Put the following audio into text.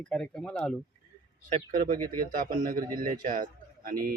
कार्यक्रमाला आलो. साहेब, खरं बघितलं गेलं तर आपण नगर जिल्ह्याच्या आहात आणि.